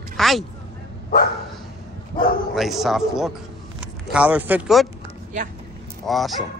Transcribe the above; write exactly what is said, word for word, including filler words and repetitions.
Hi. Nice soft look. Collar fit good? Yeah. Awesome.